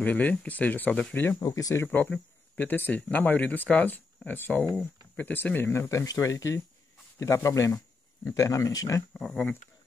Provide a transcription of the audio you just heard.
Relé, que seja solda fria ou que seja o próprio PTC. Na maioria dos casos, é só o PTC mesmo, né? O termistor aí que dá problema internamente, né? Ó, vamos.